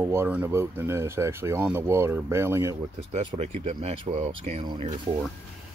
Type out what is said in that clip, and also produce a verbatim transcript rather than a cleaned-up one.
Water in the boat than this, actually on the water, bailing it with this. That's what I keep that Maxwell scan on here for.